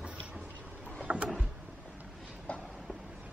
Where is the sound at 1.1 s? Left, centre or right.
Right.